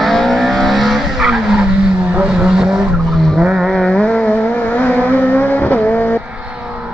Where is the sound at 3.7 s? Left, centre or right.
Centre.